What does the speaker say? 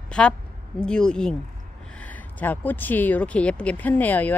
밥 뉴잉. 자, 꽃이 이렇게 예쁘게 폈네요. 이.